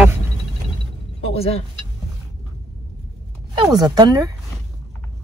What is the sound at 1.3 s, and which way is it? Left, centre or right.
Speech, centre.